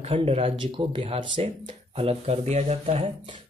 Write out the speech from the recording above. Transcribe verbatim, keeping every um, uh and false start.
राज्य को बिहार से अलग कर दिया जाता है।